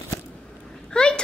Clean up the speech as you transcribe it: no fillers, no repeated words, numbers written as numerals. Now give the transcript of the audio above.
Hi,